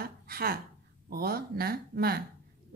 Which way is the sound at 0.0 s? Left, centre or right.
Right.